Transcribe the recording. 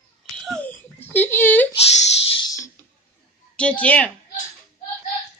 Did you?